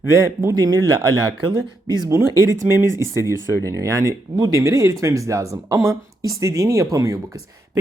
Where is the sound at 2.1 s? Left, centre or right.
Right.